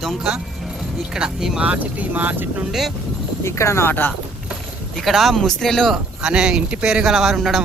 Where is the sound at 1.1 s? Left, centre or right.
Centre.